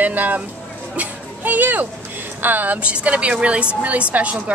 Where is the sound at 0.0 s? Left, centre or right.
Right.